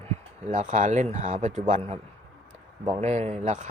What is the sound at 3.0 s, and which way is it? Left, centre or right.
Speech, right.